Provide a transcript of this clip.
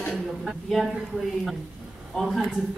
We opened theatrically and all kinds of